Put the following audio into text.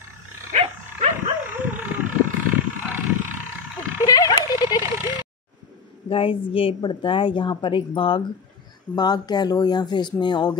Guys ये पड़ता है यहाँ पर एक बाग, बाग कह लो या फिर इसमें।